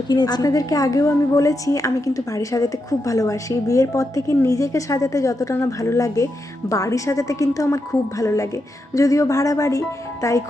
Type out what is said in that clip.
কিনেছি। আপনাদেরকে আগেও আমি বলেছি, আমি কিন্তু বাড়ি সাজাতে খুব ভালোবাসি। বিয়ের পর থেকে নিজেকে সাজাতে যতটা না ভালো লাগে, বাড়ি সাজাতে কিন্তু আমার খুব ভালো লাগে। যদিও ভাড়া বাড়ি, তাই।